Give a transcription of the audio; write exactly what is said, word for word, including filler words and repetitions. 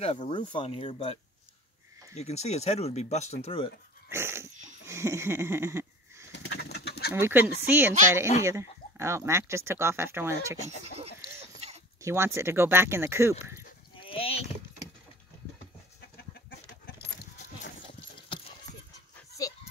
I have a roof on here, but you can see his head would be busting through it. And we couldn't see inside of any other. Oh, Mac just took off after one of the chickens. He wants it to go back in the coop. Hey. Sit. Sit.